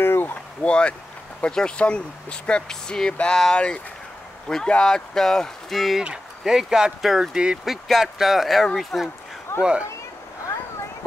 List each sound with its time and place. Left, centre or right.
0.0 s a sound: left
0.7 s speech: centre
9.6 s speech: centre